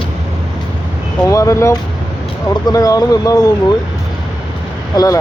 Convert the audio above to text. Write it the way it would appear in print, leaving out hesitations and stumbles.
അവന്മാരെല്ലാം അവിടെ തന്നെ കാണും എന്നാണ് തോന്നുന്നത്. അല്ല.